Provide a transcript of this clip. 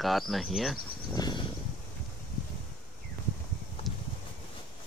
Gardener here.